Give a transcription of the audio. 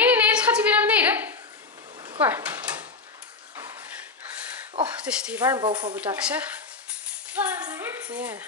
Nee, nee, nee, het gaat hij weer naar beneden. Kom maar. Oh, het is hier warm boven op het dak, zeg. Warm, hè? Ja.